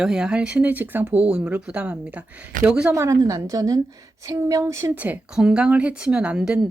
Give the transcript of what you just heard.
해야 할 신의칙상 보호 의무를 부담합니다. 여기서 말하는 안전은 생명, 신체, 건강을 해치면 안 된다.